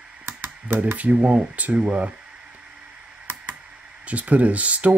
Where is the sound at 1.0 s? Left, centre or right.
Right.